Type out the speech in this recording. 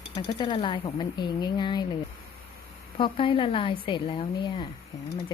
มันก็จะละลายของมันเองง่าย ๆเลย พอใกล้ละลายเสร็จแล้วเนี่ยมันจะ